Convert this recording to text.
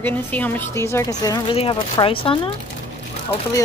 We're gonna see how much these are because they don't really have a price on them. Hopefully.